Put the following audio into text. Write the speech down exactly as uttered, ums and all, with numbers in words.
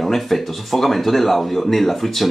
Un effetto soffocamento dell'audio nella fruizione.